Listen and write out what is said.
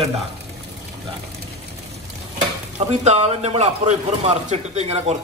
അപ്പൊ ഈ താവൻ നമ്മൾ അപ്പുറം ഇപ്പുറം മറിച്ചിട്ടിട്ട് ഇങ്ങനെ കുറച്ച്.